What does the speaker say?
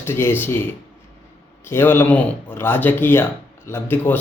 చేసి కేవలము రాజకీయ లబ్ధి కోసం.